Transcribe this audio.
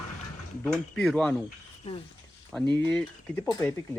दोन पेरू आणू. आणि किती पपया पिकले?